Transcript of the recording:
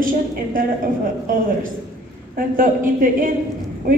And that of others. And so in the end, we